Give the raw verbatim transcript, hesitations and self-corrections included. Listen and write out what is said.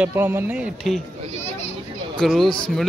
ଆପଣମାନେ ଏଠି କ୍ରୁସ୍ ମିଳୁ।